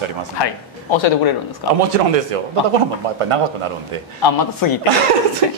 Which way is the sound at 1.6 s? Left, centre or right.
Left.